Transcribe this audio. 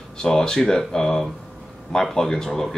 So I see that my plugins are located.